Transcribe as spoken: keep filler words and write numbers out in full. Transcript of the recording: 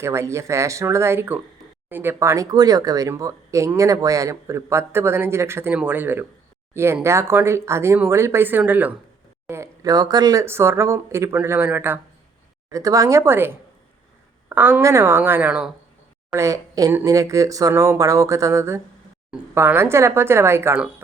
ഒക്കെ വലിയ ഫാഷനുള്ളതായിരിക്കും. അതിന്റെ പണിക്കൂലിയൊക്കെ വരുമ്പോൾ എങ്ങനെ പോയാലും ഒരു പത്ത് പതിനഞ്ച് ലക്ഷത്തിന് മുകളിൽ വരും. എന്റെ അക്കൗണ്ടിൽ അതിന് മുകളിൽ പൈസയുണ്ടല്ലോ. ലോക്കറിൽ സ്വർണവും ഇരിപ്പുണ്ടല്ലോ മനുവേട്ടാ. എടുത്ത് വാങ്ങിയാൽ പോരെ? അങ്ങനെ വാങ്ങാനാണോ മോളെ നിനക്ക് സ്വർണവും പണവും ഒക്കെ തന്നത്? പണം ചിലപ്പോൾ ചിലവായി കാണും.